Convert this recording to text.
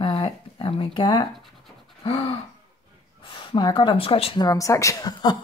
Right, and we get... Oh my God, I'm scratching the wrong section.